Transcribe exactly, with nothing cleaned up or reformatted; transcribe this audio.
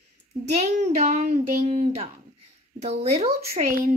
Ding dong, ding dong. The little train.